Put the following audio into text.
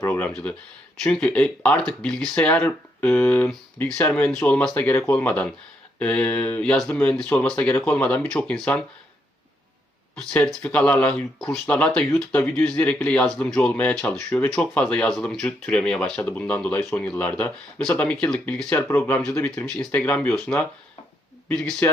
Programcılığı. Çünkü artık bilgisayar mühendisi olmasına gerek olmadan, yazılım mühendisi olmasına gerek olmadan birçok insan bu sertifikalarla, kurslarla, hatta YouTube'da video izleyerek bile yazılımcı olmaya çalışıyor ve çok fazla yazılımcı türemeye başladı bundan dolayı son yıllarda. Mesela adam 2 yıllık bilgisayar programcılığı bitirmiş, Instagram biosuna bilgisayar